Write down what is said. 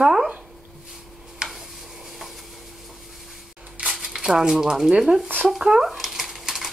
Dann Vanillezucker.